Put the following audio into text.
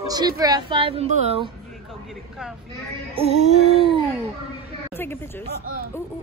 Cheaper at Five and Below. Ooh. Taking pictures. Ooh, ooh.